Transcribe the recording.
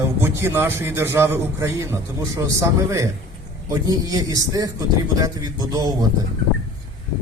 В бутті нашої держави Україна, тому що саме ви одні є із тих, котрі будете відбудовувати.